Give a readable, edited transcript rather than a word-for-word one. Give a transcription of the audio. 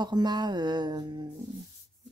Format.